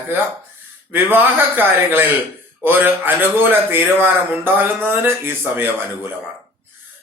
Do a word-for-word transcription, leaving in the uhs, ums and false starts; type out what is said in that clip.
വിവാഹ കാര്യങ്ങളിൽ ഒരു അനുകൂല തീരുമാനമുണ്ടാകുന്നതിന് ഈ സമയം അനുകൂലമാണ്.